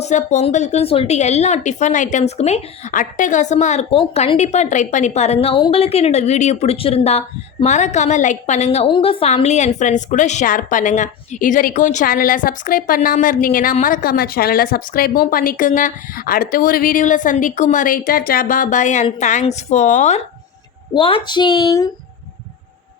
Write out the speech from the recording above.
பொங்கலுக்குன்னு சொல்லிட்டு எல்லா டிஃபன் ஐட்டம்ஸ்க்குமே அட்டகாசமாக இருக்கும். கண்டிப்பாக ட்ரை பண்ணி பாருங்கள். உங்களுக்கு என்னோடய வீடியோ பிடிச்சிருந்தா மறக்காமல் லைக் பண்ணுங்கள். உங்கள் family and friends கூட ஷேர் பண்ணுங்கள். இது வரைக்கும் சேனலை சப்ஸ்கிரைப் பண்ணாமல் இருந்தீங்கன்னா மறக்காமல் சேனலை சப்ஸ்கிரைபும் பண்ணிக்கோங்க. அடுத்த ஒரு வீடியோவில் சந்திக்கும் வரை tata, bye and thanks for வாட்சிங்.